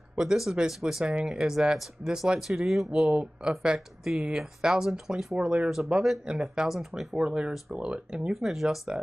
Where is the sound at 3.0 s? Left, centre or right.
Right; by 5.3 s centre.